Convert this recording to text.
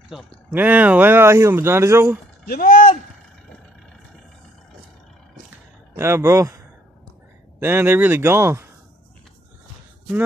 Yeah, وين رايحين؟ بدنا. Jamal! Yeah, bro. Damn, they really gone.